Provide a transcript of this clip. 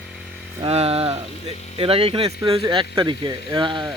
এর আগে এখানে স্প্রে হয়েছে 1 তারিখে।